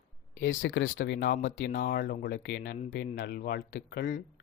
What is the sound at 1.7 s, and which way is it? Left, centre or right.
A man's voice, left.